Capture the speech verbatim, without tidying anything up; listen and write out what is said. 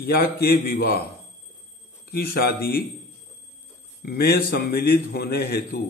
या के विवाह की शादी में सम्मिलित होने हेतु।